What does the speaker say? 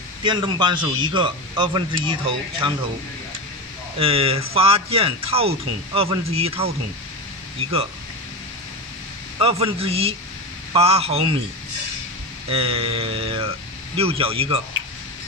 电动扳手一个，1/2头枪头，发件套筒1/2套筒一个，1/2 8毫米，六角一个。